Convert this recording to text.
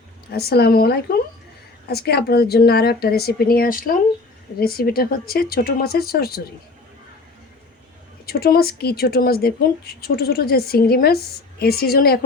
আসসালামু আলাইকুম। আজকে আপনাদের জন্য আরও একটা রেসিপি নিয়ে আসলাম। রেসিপিটা হচ্ছে ছোটো মাছের চচ্চড়ি। ছোটো মাছ কি ছোটো মাছ দেখুন, ছোটো ছোটো যে চিংড়ি মাছ এই সিজনে এখন।